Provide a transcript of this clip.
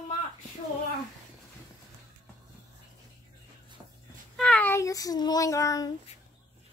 I'm not sure. Hi, this is Annoying Orange.